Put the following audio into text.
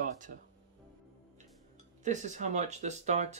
Starter. This is how much the starter